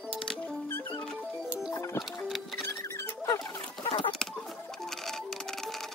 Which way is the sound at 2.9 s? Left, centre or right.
Left.